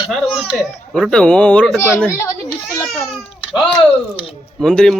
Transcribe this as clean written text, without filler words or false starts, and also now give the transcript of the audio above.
உருட்டு. உருட்டு, உன் உருட்டுக்கு வந்து உள்ள வந்து கிஃப்ட் எல்லாம் பாருங்க. முந்திரி.